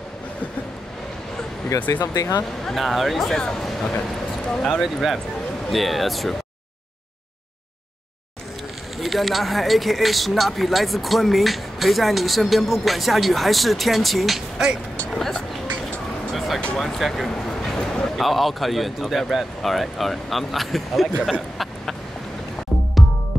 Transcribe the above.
You gonna say something, huh? Nah, I already said something. Okay. I already rapped. Yeah, that's true. 你的男孩 AKA 史纳比，来自昆明，陪在你身边，不管下雨还是天晴。哎。 Just like 1 second. I'll cut you in. Do that rap. All right. I like that rap.